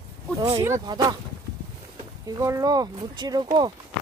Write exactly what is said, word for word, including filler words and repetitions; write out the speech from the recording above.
너 이거 받아. 이걸로 무찌르고.